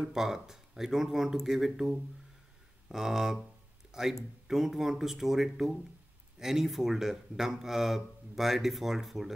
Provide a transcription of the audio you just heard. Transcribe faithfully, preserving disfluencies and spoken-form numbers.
Path. I don't want to give it to, uh, I don't want to store it to any folder, dump uh, by default folder.